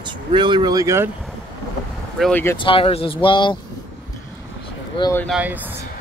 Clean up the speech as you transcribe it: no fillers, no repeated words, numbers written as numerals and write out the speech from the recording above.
It's really, really good. Really good tires as well. So really nice.